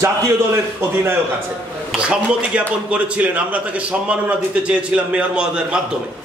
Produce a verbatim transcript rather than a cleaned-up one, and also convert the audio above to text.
জাতীয় দলের অধিনায়ক আছে, সম্মতি জ্ঞাপন করেছিলেন, আমরা তাকে সম্মাননা দিতে চেয়েছিলাম মেয়র মহোদয়ের মাধ্যমে।